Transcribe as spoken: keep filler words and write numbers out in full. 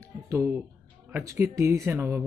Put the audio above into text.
তো আজকে তিরিশে নভেম্বর।